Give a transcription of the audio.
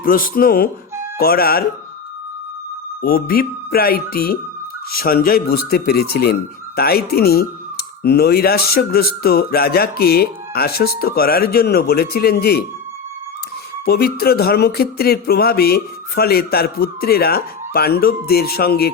প্রশ্ন করার অভিপ্রায়টি সঞ্জয় বুঝতে পেরেছিলেন। তাই তিনি নৈরাশ্যগ্রস্ত রাজাকে আশ্বস্ত করার জন্য বলেছিলেন যে পবিত্র ধর্মক্ষেত্রের প্রভাবে ফলে তার পুত্রেরা পাণ্ডবদের সঙ্গে।